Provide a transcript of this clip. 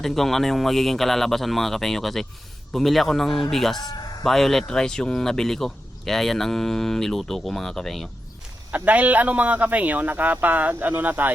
Kung ano yung magiging kalalabasan, mga kapengyo, kasi bumili ako ng bigas, violet rice yung nabili ko. Kaya yan ang niluto ko, mga kapengyo. At dahil ano, mga kapengyo, nakapag ano na tayo.